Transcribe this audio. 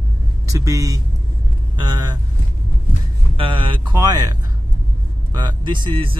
To be quiet, but this is.